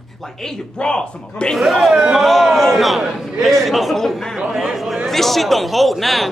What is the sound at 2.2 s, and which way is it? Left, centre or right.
Speech, centre.